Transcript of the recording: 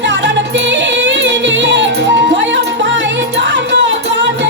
দাঁড়ান তিনি, খোয়ম ভাই জনগণের।